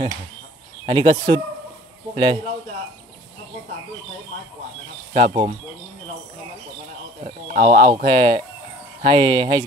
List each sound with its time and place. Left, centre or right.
0.8 s speech: right
5.1 s speech: right
7.2 s a sound: right
7.8 s speech: centre